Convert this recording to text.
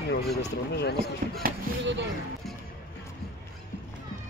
Miło z jego strony, że nas myśli.